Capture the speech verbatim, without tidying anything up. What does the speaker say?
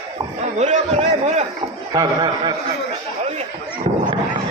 हा.